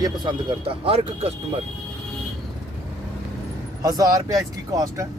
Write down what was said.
ये पसंद करता है हर एक कस्टमर। 1000 रुपया इसकी कॉस्ट है।